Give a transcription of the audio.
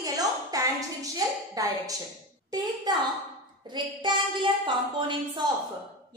Along tangential direction. Take the rectangular components of